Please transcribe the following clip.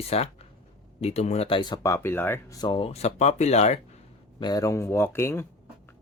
Isa. Dito muna tayo sa popular. So, sa popular, merong walking,